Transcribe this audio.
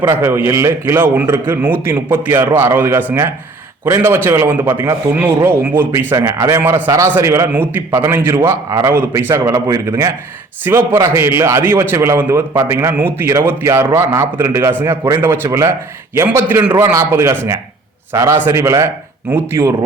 ரக எள்ளு கிலோ ஒன்றுக்கு 136 ரூபா 60 காசுங்க. குறைந்தபட்ச விலை வந்து பார்த்தீங்கன்னா 90 ரூபா 9 பைசாங்க. அதே மாதிரி சராசரி விலை 115 ரூபா 60 பைசாக்கு விலை போயிருக்குதுங்க. சிவப்பு ரக எள்ளு அதிகபட்ச விலை வந்து பார்த்தீங்கன்னா 126 ரூபா 42 காசுங்க. குறைந்தபட்ச விலை 82 ரூபா 40 காசுங்க. சராசரி விலை 101 ரூபா.